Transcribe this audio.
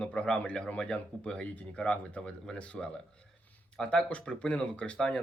Програми для громадян Куби, Гаїті, Нікарагви та Венесуели. А також припинено використання.